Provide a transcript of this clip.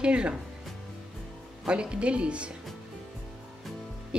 Requeijão. Olha que delícia.